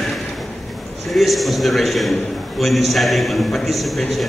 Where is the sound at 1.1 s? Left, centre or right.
Centre.